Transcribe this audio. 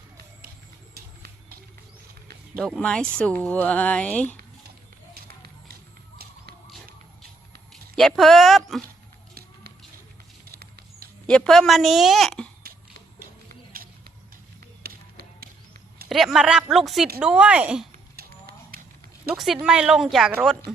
ดอกไม้สวย ยายเพิ่ม ยายเพิ่มมานี้ เรียกมารับลูกศิษย์ด้วย ลูกศิษย์ไม่ลงจากรถ